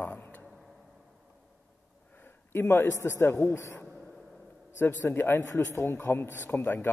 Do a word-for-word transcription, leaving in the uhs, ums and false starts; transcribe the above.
Immer ist es der Ruf, selbst wenn die Einflüsterung kommt, es kommt ein